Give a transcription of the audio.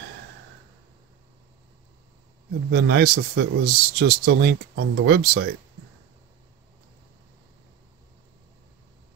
It'd been nice if it was just a link on the website.